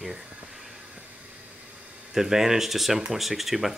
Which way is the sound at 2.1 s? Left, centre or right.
Centre.